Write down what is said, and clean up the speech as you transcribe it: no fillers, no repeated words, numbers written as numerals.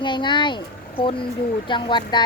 ง่ายๆ คนอยู่จังหวัดใด